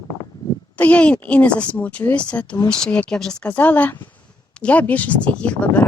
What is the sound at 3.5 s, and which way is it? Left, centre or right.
Speech, left.